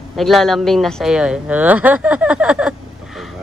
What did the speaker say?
Naglalambing na sa'yo eh.